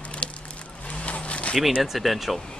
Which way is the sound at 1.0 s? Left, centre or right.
Left.